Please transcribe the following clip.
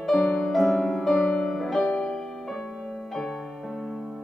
(no speech)